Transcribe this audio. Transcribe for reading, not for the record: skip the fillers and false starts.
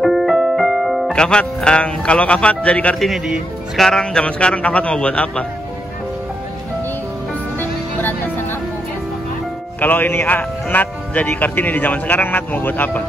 Kak Fat, kalau Kak Fat jadi Kartini di sekarang, zaman sekarang, Kak Fat mau buat apa? Ini pemberantasan narkoba. Kalau ini Nat jadi Kartini di zaman sekarang, Nat mau buat apa?